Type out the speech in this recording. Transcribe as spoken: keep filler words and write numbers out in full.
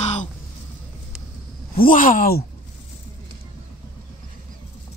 Wow!